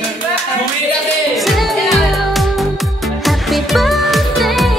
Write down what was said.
To you. Happy birthday.